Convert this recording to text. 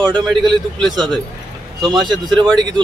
Automatically तूं place जाताय. सो मातशें दुसरे फावटी कितें.